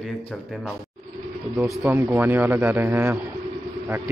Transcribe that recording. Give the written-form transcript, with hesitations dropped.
लिए चलते हैं। तो दोस्तों हम गुवानी वाला जा रहे हैं।